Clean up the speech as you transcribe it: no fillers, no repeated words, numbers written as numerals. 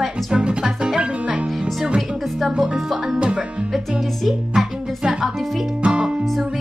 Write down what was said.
And strong to fight for every night. So we in could stumble and fall and never. Waiting to see at in the side of defeat. So we.